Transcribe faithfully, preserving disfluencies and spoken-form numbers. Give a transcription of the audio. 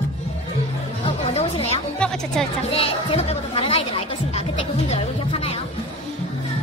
어, 먼저 오실래요? 어, 좋죠, 좋죠. 이제 제노 빼고도 다른 아이들 알 것인가? 그때 그분들 얼굴 기억하나요?